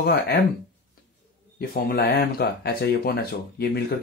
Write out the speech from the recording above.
होगा? एम। ये फॉर्मूला है एम का, HI upon HO। ये मिलकर।